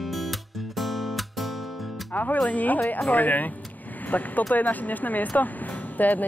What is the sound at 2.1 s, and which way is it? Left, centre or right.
Speech, left.